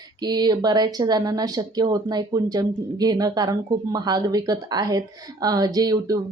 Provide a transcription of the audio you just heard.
की बऱ्याचशा जणांना शक्य होत नाही कुंचम घेणं, कारण खूप महाग विकत आहेत. जे यूट्यूब.